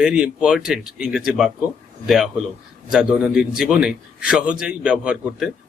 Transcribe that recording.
Very important ইংরেজি বাক্য দেয়া হলো, যা দৈনন্দিন জীবনে সহজেই ব্যবহার করতে।